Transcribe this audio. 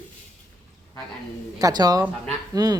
ผักอัน กาดชอม ชอมนะ